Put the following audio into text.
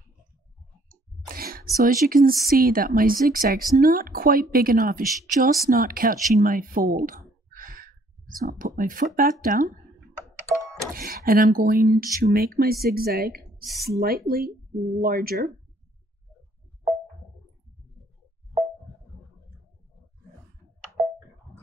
So as you can see that my zigzag's not quite big enough, it's just not catching my fold. So I'll put my foot back down and I'm going to make my zigzag slightly larger.